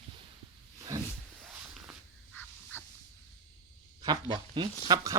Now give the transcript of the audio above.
ครับบ่หึครับครับ